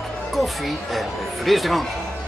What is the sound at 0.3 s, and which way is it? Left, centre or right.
A man's voice, centre.